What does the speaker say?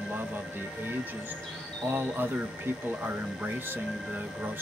Love of the ages. All other people are embracing the gross.